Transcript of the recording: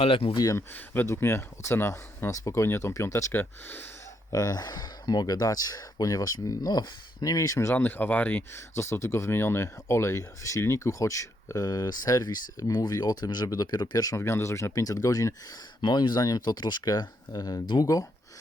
Ale jak mówiłem, według mnie ocena na spokojnie tą piąteczkę mogę dać, ponieważ no, nie mieliśmy żadnych awarii, został tylko wymieniony olej w silniku, choć serwis mówi o tym, żeby dopiero pierwszą wymianę zrobić na 500 godzin. Moim zdaniem to troszkę długo.